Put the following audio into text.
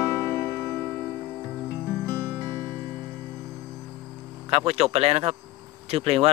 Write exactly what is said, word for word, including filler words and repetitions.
ครับก็จบไปแล้วนะครับ ชื่อเพลงว่า